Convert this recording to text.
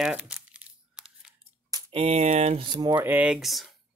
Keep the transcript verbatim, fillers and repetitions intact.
And some more eggs.